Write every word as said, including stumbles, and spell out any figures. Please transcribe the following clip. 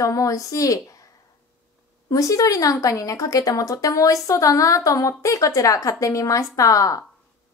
思うし、蒸し鶏なんかにね、かけてもとても美味しそうだなと思って、こちら買ってみました。